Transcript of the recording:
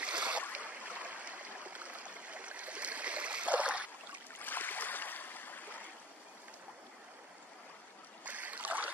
(no speech)